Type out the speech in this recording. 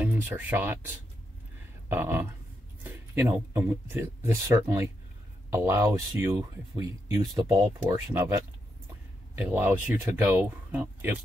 Or shots, you know, and this certainly allows you, if we use the ball portion of it, it allows you to go, well,